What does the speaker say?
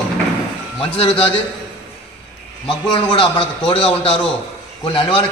మంచి జరుగుతుంది. మగ్గులను కూడా మనకు తోడుగా ఉంటారు. కొన్ని అనివార్య.